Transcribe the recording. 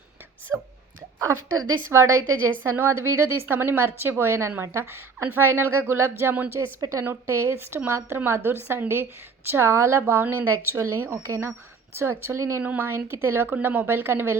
So after this vada అయితే చేస్తాను. అది వీడియో తీస్తామని మర్చిపోయాను అనమాట. అండ్ ఫైనల్గా గులాబ్ జామున్ చేసి పెట్టాను. టేస్ట్ మాత్రం అదుర్స్ అండి, చాలా బాగుంది యాక్చువల్లీ, ఓకేనా. సో యాక్చువల్లీ నేను మా ఆయనకి తెలియకుండా మొబైల్ కానీ.